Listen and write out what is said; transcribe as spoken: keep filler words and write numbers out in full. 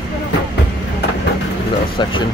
Little section.